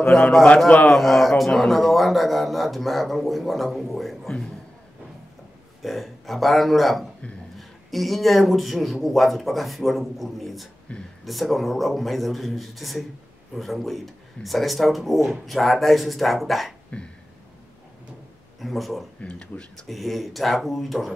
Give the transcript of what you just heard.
Vanhu vanobatwa vamwe vakaoma Tinoona moyo. Akawanda kana adzimai akangovengwa nakungovengwa. Hapana anoramba. Inyaya yekuti zvinhu zviri kurwadza kuti pakafiwa nekukurumidza. Ndisaka vanhu vari kuda kumhanyidza kuti zvinhu zviite sei, zvinhu zvangoita. Saka isi takuti o zvaadai, sisi taakudai. Mazvona? Ndikuzvinzwa. Ehe, taakuita.